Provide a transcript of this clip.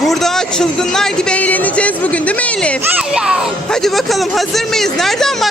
Burada çılgınlar gibi eğleneceğiz bugün, değil mi Elif? Evet. Hadi bakalım, hazır mıyız? Nereden